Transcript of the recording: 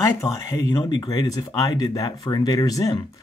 I thought, hey, you know what'd be great is if I did that for Invader Zim.